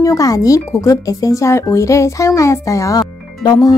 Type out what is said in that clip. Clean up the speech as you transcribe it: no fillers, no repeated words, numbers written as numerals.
향료가 아닌 고급 에센셜 오일을 사용하였어요. 너무